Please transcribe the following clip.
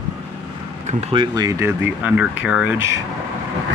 Completely did the undercarriage.